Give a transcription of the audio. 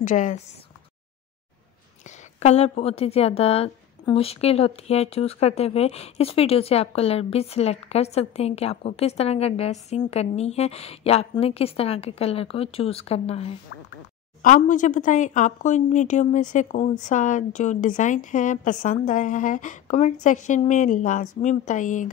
Dress. Colour बहुत ही ज़्यादा मुश्किल होती है चूज़ करते हुए। इस वीडियो से आप कलर भी सिलेक्ट कर सकते हैं कि आपको किस तरह का ड्रेसिंग करनी है या आपने किस तरह के कलर को चूज़ करना है। आप मुझे बताएं आपको इन वीडियो में से कौन सा जो डिज़ाइन है पसंद आया है, कमेंट सेक्शन में लाजमी बताइएगा।